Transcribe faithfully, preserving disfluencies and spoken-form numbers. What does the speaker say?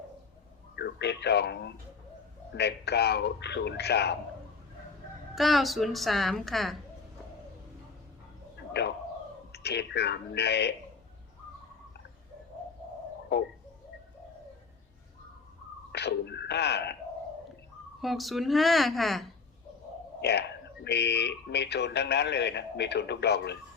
ดอกที่สองได้เก้าศูนย์สาม เก้าศูนย์สามค่ะ ดอกที่สามได้หกศูนย์ห้า หกศูนย์ห้าค่ะ เนี่ยมีมีศูนย์ทั้งนั้นเลยนะ มีศูนย์ทุกดอกเลย